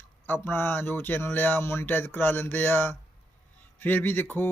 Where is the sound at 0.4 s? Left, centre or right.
Left.